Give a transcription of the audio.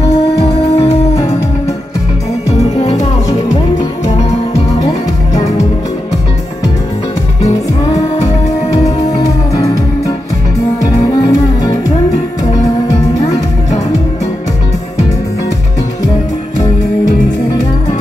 I think about you when you're not around. 내 사랑 너 하나만을 품고 있나 봐. Looking into your